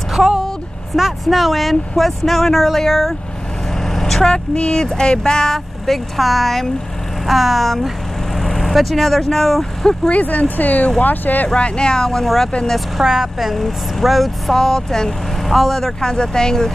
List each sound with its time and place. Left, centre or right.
0.1 s vehicle: centre
0.9 s speech: centre
3.7 s vehicle: centre
4.6 s speech: centre
10.0 s speech: left
11.4 s speech: left
12.6 s speech: centre